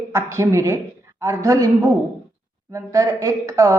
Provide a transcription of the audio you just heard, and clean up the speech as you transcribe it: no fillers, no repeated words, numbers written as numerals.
अख्खे मिरे, अर्ध लिंबू, नंतर एक.